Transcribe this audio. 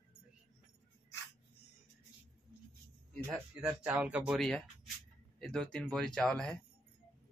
इधर चावल का बोरी है, ये 2-3 बोरी चावल है।